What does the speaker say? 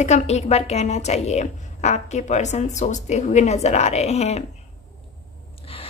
कम एक बार कहना चाहिए, आपके पर्सन सोचते हुए नजर आ रहे हैं।